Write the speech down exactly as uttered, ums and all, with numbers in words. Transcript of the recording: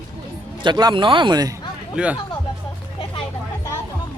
จากล่ำเนาะมื้อนี้เรือ ต้องบอกแบบคล้ายๆแบบภาษาขนม